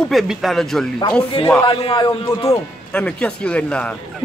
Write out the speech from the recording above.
Koupe bit la nan djòl li. On fwa. Pa konn gen de wa nan wayòm tonton. Enben, kiyès ki rèn la?